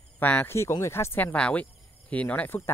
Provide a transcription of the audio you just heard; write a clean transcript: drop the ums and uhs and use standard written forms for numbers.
Và khi có người khác xen vào ấy thì nó lại phức tạp.